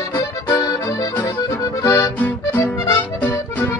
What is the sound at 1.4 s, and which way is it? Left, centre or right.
Accordion, left.